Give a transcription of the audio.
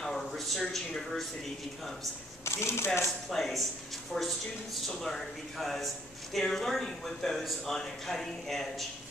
Our research university becomes the best place for students to learn because they're learning with those on a cutting edge.